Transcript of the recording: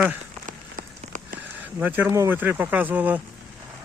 На термометрі показувало.